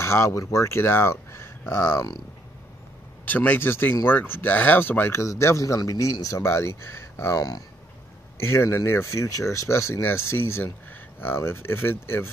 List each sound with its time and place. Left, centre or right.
0.0 s speech: left
3.3 s speech: left
5.2 s speech: left
7.3 s speech: left
8.4 s speech: left